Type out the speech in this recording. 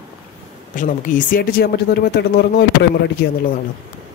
പക്ഷേ നമുക്ക് ഈസി ആയിട്ട് ചെയ്യാൻ പറ്റുന്ന ഒരു മെത്തേഡ് എന്ന് പറയുന്നത് ഓയിൽ പ്രൈമർ അടിക്കുക എന്നുള്ളതാണ്.